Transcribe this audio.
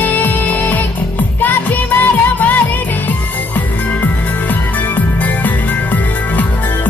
Caci mereu mă ridic.